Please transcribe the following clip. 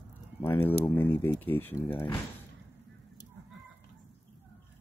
My little mini vacation, guys.